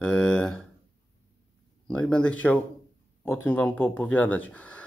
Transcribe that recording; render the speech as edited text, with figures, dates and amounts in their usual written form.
No i będę chciał o tym Wam poopowiadać.